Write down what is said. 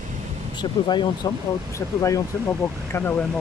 Przepływającym obok kanałem.